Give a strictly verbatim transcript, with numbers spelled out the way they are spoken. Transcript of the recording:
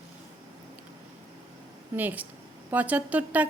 Next, পঁচাত্তর টাকা।